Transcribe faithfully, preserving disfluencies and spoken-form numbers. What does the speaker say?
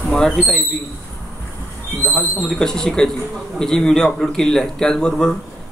Marathi typing दहा दिवसामध्ये कशी शिकायची याची व्हिडिओ अपलोड केलेली आहे. त्याचबरोबर.